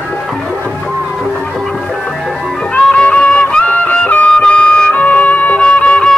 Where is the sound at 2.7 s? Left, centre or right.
Centre.